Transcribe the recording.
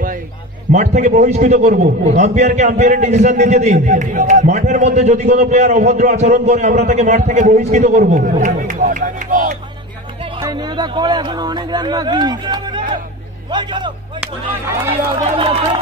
মাঠ থেকে বহিষ্কৃত করব। আম্পায়ারকে আম্পায়ারের ডিসিশন নিতে দিন। মাঠের মধ্যে যদি কোনো প্লেয়ার অভদ্র আচরণ করে, আমরা তাকে মাঠ থেকে বহিষ্কৃত করব। করে এখনো অনেক রান বাকি।